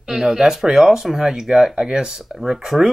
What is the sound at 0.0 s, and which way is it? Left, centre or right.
Speech, centre.